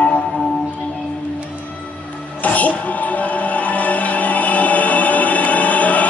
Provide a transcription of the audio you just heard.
はっ。